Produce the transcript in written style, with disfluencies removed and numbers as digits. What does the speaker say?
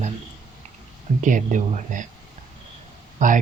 นั้น สังเกตดูเนี่ย ปลาย